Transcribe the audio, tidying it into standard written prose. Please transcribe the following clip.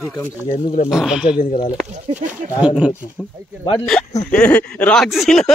ఎందుకులే మనం పంచాయతీ దేనికి రాలే. రాక్సీన్.